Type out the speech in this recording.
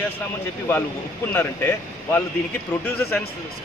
చేస్తున్నామని చెప్పి వాళ్ళు ఒప్పుకున్నారంటే వాళ్ళు దీనికి ప్రొడ్యూసర్స్ అండ్.